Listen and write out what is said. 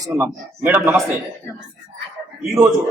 Madam నమస్తే. ఈరోజు